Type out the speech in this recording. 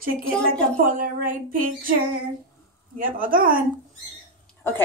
Check it like a Polaroid picture. Yep, all gone.